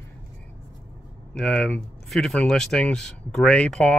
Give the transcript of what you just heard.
A few different listings. Gray paw.